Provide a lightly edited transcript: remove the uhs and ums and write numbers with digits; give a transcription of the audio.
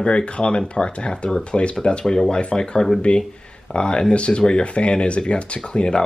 A very common part to have to replace, but that's where your Wi-Fi card would be. And this is where your fan is if you have to clean it out.